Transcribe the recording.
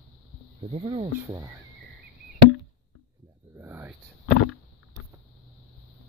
Another horsefly. Netherite.